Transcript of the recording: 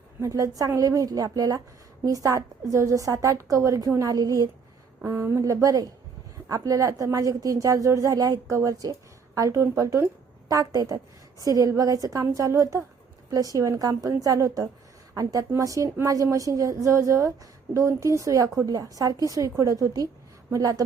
म्हटलं चांगले भेटले आपल्याला. मी जवळजवळ 7-8 कवर घेऊन आलेली आहेत. म्हटलं बरं आहे आपल्याला. आता माझे 3-4 जोड झाले आहेत कवरचे, आलटून पलटून टाकता येतात. सिरियल बघायचं काम चालू होतं, प्लस शिवणकाम पण चालू होतं. आणि त्यात मशीन, माझे मशीन जवळजवळ 2-3 सुया खोडल्या, सारखी सुई खोडत होती. म्हटलं आता.